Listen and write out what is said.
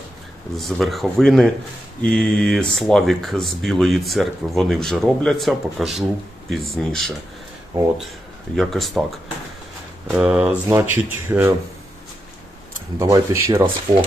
З Верховини і Славік з Білої Церкви, вони вже робляться, покажу пізніше. От, якось так. Значить, давайте ще раз по